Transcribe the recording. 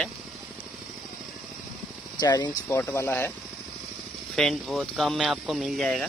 4 inch pot वाला है friend, बहुत कम में आपको मिल जाएगा।